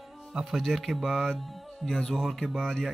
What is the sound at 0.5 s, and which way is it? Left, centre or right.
Speech, centre.